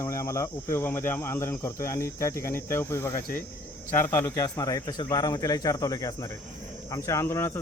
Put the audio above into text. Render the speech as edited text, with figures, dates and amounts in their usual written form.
त्यामुळे आम्हाला उपयोगामध्ये आंदोलन करतोय आणि त्या ठिकाणी त्या उपविभागाचे 4 तालुके असणार आहेत, तसेच बारामतीलाही 4 तालुके असणार आहेत. आमच्या आंदोलनाचं.